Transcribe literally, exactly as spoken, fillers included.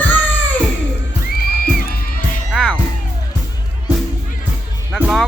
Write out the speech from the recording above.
อ้าว นักร้อง